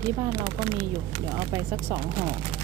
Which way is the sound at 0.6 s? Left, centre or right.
Right.